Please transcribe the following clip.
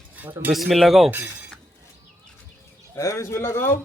বিসমিল্লাহ গাও। হ্যাঁ, বিসমিল্লাহ গাও।